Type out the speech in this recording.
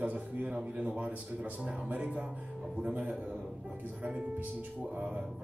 A za chvíli nám vyjde nová deska, která se jmenuje Amerika a budeme taky zahrajeme jednu písničku a